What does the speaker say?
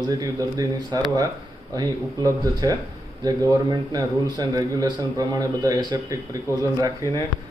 Positive દર્દીની સારવાર અહીં ઉપલબ્ધ છે, જે ગવર્મેન્ટના rules and regulation પ્રમાણે બધા એસેપ્ટિક પ્રિકોશન રાખીને.